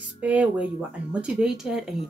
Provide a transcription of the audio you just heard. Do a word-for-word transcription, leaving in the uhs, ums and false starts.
Despair, where you are unmotivated and you